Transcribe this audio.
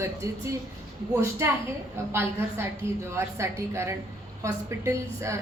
गरजेची गोष्ट आहे पालघरसाठी, जव्हारसाठी, कारण हॉस्पिटल्स.